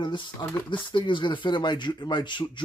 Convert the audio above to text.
This thing is going to fit in my.